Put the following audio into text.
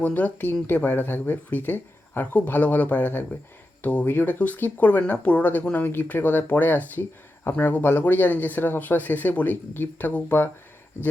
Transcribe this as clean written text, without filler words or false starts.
বন্ধুরা, তিনটে পায়রা থাকবে ফ্রিতে, আর খুব ভালো ভালো পায়রা থাকবে। তো ভিডিওটা কেউ স্কিপ করবেন না, পুরোটা দেখুন। আমি গিফটের কথায় পরে আসছি। আপনারা খুব ভালো করেই জানেন যে সেটা সবসময় শেষে বলি, গিফট থাকুক বা যে।